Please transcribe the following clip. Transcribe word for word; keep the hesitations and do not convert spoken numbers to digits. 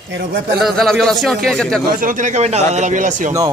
De la, de la violación, ¿quién es que te acusa? Eso no tiene que ver nada de la violación. No.